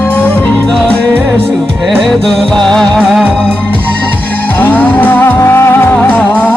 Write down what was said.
হৃদয়ে সুখে দোলা।